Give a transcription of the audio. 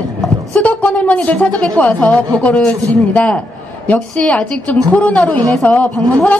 수도권 할머니들 찾아뵙고 와서 보고를 드립니다. 역시 아직 좀 코로나로 인해서 방문 허락.